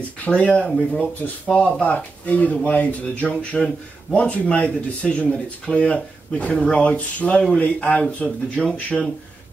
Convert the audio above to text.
Is clear and we've looked as far back either way into the junction. Once we've made the decision that it's clear, we can ride slowly out of the junction.